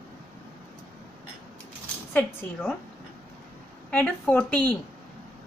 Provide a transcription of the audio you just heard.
Set 0. I do 14.